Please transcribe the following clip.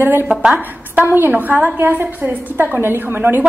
Del papá, está muy enojada, ¿qué hace? Pues se desquita con el hijo menor. Igual.